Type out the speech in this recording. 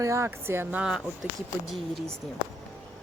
Реакція на от такі події різні.